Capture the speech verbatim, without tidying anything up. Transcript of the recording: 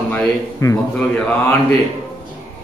ఉన్నాయి. భక్తులకు ఎలాంటి.